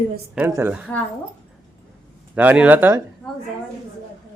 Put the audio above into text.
હે ને સલા? હા હો. જવાની વાત આવે? હા, જવાની જ વાત.